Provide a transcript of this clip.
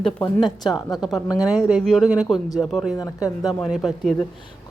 എന്റെ പൊന്നച്ച എന്നൊക്കെ പറഞ്ഞിങ്ങനെ രവിയോട് ഇങ്ങനെ കൊഞ്ചുക. അപ്പോൾ പറയും, നിനക്ക് എന്താ മോനെ പറ്റിയത്?